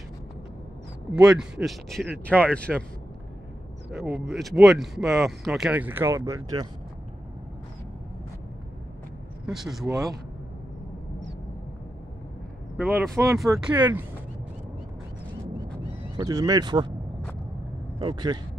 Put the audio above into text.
Wood is it's wood. I can't think to call it, but this is wild. Be a lot of fun for a kid. What these are made for. Okay.